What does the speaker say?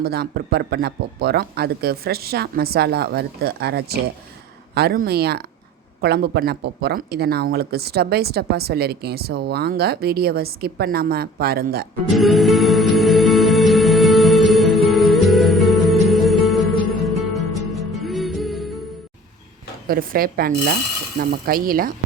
தான் ப்ரிப்பேர் பண்ண போகிறோம். அதுக்கு ஃப்ரெஷ்ஷாக மசாலா வறுத்து அரைச்சி அருமையாக குழம்பு பண்ண போகிறோம். இதை நான் உங்களுக்கு ஸ்டெப் பை ஸ்டெப்பாக சொல்லியிருக்கேன். ஸோ வாங்க வீடியோவை ஸ்கிப் பண்ணாமல் பாருங்கள். ஒரு ஃப்ரை பேனில் நம்ம கையில்